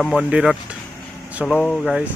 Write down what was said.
মন্দিৰত। চলো গাইজ।